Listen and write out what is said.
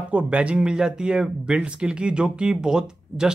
आपको बैजिंग मिल जाती है बिल्ड स्किल की, जो कि बहुत जस्ट।